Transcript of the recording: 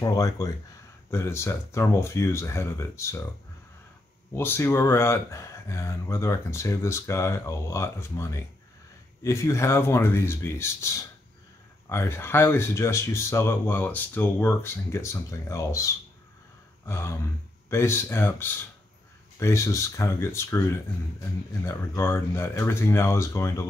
More likely that it's that thermal fuse ahead of it. So we'll see where we're at and whether I can save this guy a lot of money. If you have one of these beasts, I highly suggest you sell it while it still works and get something else. Bass amps, basses kind of get screwed in that regard, and that everything now is going to